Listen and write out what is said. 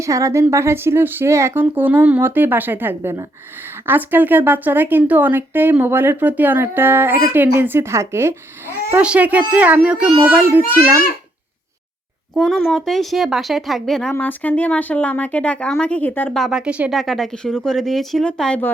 সারাদিন বাসায় ছিল, সে এখন কোনো মতেই বাসায় থাকবে না। আজকালকার বাচ্চারা কিন্তু অনেকটাই মোবাইলের প্রতি অনেকটা একটা টেন্ডেন্সি থাকে। তো সেক্ষেত্রে আমি ওকে মোবাইল দিচ্ছিলাম, কোনো মতেই সে বাসায় থাকবে না। মাঝখান দিয়ে মাশাআল্লাহ আমাকে কি তার বাবাকে সে ডাকাডাকি শুরু করে দিয়েছিল, তাই।